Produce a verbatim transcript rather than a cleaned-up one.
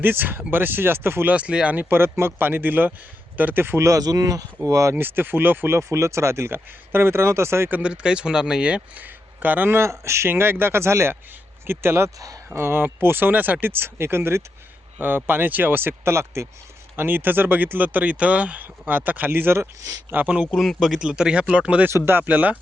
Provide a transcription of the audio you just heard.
आधीच बरेचसे जास्त फुलं असले आणि परत मग पाणी दिलं तर ते फुलं अजून व नुसते फुलं फुलं फुलंच राहतील का? तर मित्रांनो, तसं एकंदरीत काहीच होणार नाही आहे, कारण शेंगा एकदा का झाल्या की त्याला पोसवण्यासाठीच एकंदरीत पाण्याची आवश्यकता लागते. आणि इथं जर बघितलं तर इथं आता खाली जर आपण उकरून बघितलं तर ह्या प्लॉटमध्ये सुद्धा आपल्याला.